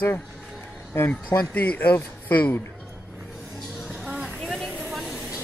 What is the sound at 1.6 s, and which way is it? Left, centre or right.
Speech, left.